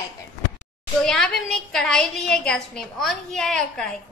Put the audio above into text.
करते हैं। तो यहाँ पे हमने एक कढ़ाई ली है, gas flame on किया है और कढ़ाई को।